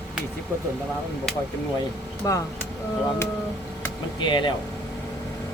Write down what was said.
20กว่าต้นแต่ว่ามันบ่ค่อยเป็นหน่วย บ่เออ มันแก่แล้ว